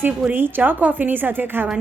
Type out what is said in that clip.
પૂરી ચા કોફીની સાથે ખાવાની.